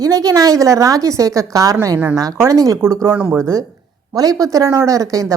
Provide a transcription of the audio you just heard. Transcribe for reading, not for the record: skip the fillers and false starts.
இன்றைக்கி நான் இதில் ராகி சேர்க்க காரணம் என்னென்னா, குழந்தைங்களுக்கு கொடுக்குறோன்னும் போது முளைப்பு திறனோடு இருக்க இந்த